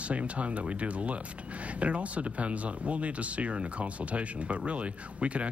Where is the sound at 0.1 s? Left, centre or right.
Right.